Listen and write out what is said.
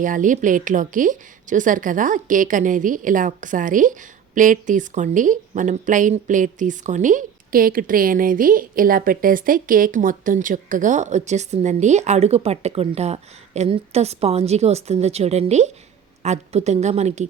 వేయాలి ప్లేట్లోకి. చూసారు కదా, కేక్ అనేది ఇలా ఒకసారి ప్లేట్ తీసుకోండి. మనం ప్లెయిన్ ప్లేట్ తీసుకొని కేక్ ట్రే అనేది ఇలా పెట్టేస్తే కేక్ మొత్తం చక్కగా వచ్చేస్తుందండి. అడుగు పట్టకుండా ఎంత స్పాంజీగా వస్తుందో చూడండి. అద్భుతంగా మనకి.